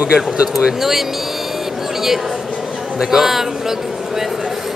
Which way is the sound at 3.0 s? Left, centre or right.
Centre.